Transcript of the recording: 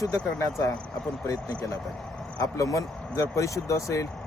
शुद्ध करण्याचा आपण प्रयत्न केला पाहिजे. आपलं मन जर परिशुद्ध असेल.